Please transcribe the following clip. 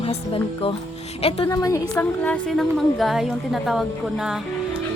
Husband ko. Ito naman yung isang klase ng mangga, yung tinatawag ko na.